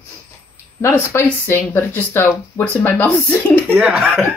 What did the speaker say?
Not a spice zing, but just a what's in my mouth zing. Yeah.